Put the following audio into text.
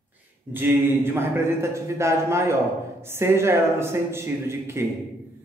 De uma representatividade maior, seja ela no sentido de que